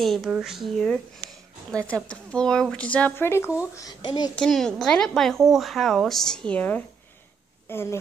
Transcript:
Saber here lights up the floor, which is pretty cool, and it can light up my whole house here. And